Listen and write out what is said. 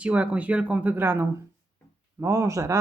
Jakąś wielką wygraną. Może.